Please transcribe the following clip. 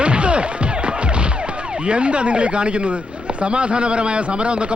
എന്താ നിങ്ങൾ ഈ കാണിക്കുന്നത്? സമാധാനപരമായ സമരം എന്നൊക്കെ.